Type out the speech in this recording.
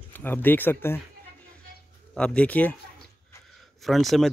आप देख सकते हैं, आप देखिए फ्रंट से मैं।